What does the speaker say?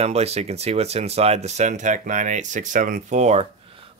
Assembly so you can see what's inside the Centec 98674.